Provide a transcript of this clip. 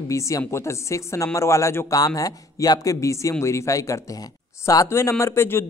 BCM को। तो 6 number वाला जो काम है ये आपके बीसीएम वेरीफाई करते हैं। सातवें नंबर पे जो